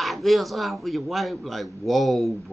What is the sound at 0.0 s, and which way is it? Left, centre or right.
Speech, centre.